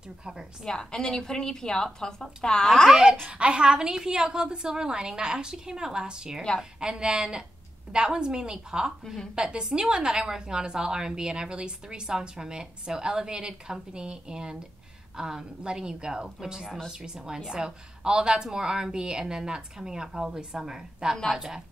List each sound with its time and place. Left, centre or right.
0.2 s a woman's voice: centre
0.7 s a woman's voice: centre
3.3 s a woman's voice: right
9.0 s a woman's voice: centre
9.3 s a woman's voice: right